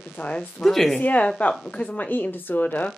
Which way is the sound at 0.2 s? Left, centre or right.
Left.